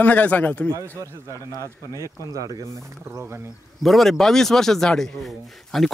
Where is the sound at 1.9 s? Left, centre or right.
Left.